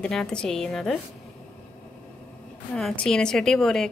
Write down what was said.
ഇതിനകത്ത് ചെയ്യുന്നത്. ചീനച്ചട്ടി പോലെ.